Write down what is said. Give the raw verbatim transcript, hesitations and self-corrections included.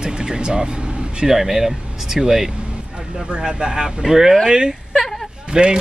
Take the drinks off. She's already made them. It's too late. I've never had that happen. Really? Thank